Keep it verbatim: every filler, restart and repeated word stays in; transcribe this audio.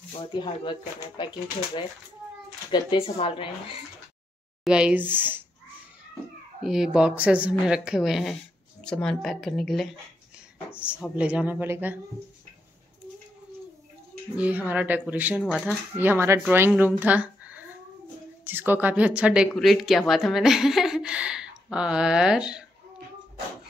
बहुत ही hard work कर रहे हैं, पैकिंग कर रहे हैं, गद्दे संभाल रहे हैं। गाइस ये बॉक्सेस हमने रखे हुए हैं सामान पैक करने के लिए, सब ले जाना पड़ेगा। ये हमारा डेकोरेशन हुआ था, ये हमारा ड्राइंग रूम था जिसको काफ़ी अच्छा डेकोरेट किया हुआ था मैंने। और।